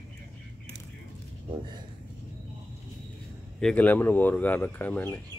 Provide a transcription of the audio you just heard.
एक लेमन और उगा रखा है मैंने।